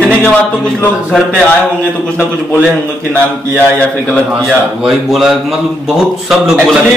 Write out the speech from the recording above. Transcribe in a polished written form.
जीतने के बाद तो कुछ लोग घर पे आए होंगे तो कुछ ना कुछ बोले होंगे कि नाम किया या फिर गलत किया। वही बोला, मतलब बहुत सब लोग बोला।